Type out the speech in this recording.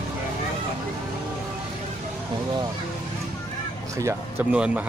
แล้วก็ ขยะจำนวนมห